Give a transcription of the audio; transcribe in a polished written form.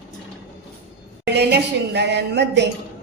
तळलेल्या शेंगदाण्यांमध्ये.